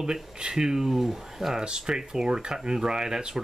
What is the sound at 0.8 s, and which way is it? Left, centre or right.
Speech, centre.